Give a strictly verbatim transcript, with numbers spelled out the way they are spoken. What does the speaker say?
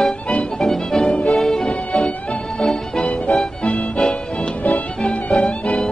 (no speech)